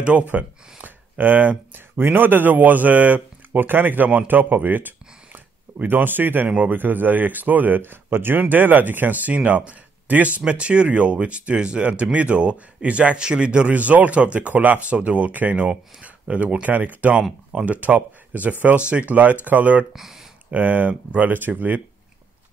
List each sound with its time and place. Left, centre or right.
0.0 s speech: right
17.2 s speech: centre
17.6 s speech: right
19.9 s speech: centre
20.5 s speech: right